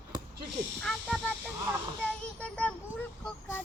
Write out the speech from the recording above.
치킨. 아까 봤던 잠자리가 나 물을 것 같아.